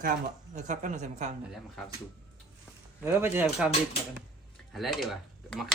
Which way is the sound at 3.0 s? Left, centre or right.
Centre.